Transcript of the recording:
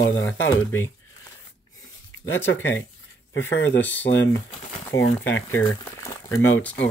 Than I thought it would be. That's okay. Prefer the slim form factor remotes over.